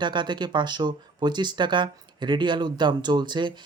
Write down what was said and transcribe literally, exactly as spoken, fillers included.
টাকা থেকে পাঁচশো পঁচিশ টাকা রেডি আলুর দাম চলছে।